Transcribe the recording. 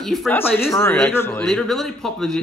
You free play this, leader ability, pop